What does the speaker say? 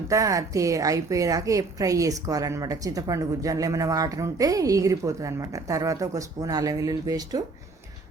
అంతా అయిపోయేదాకా ఫ్రై చేసుకోవాలన్నమాట. చింతపండు గుజ్జు అందులో ఏమైనా వాటర్ ఉంటే ఎగిరిపోతుంది అనమాట. తర్వాత ఒక స్పూన్ అల్లం వెల్లుల్లి పేస్టు,